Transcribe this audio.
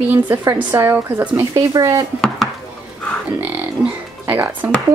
Beans, the French style, because that's my favorite. And then I got some corn.